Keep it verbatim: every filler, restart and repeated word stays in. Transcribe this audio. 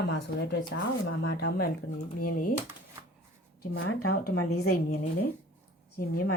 မှာဆိုတဲ့အတွက်ကြောင့်ဒီမှာမှာထောင့်မှန်မျဉ်းလေးဒီမှာထောင့်ဒီမှာလေးစိတ်မျဉ်းလေးလေရင်မြင်းမှာ။